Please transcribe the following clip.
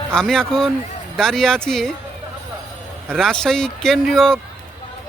আমি এখন দাঁড়িয়ে আছি রাজশাহী কেন্দ্রীয়।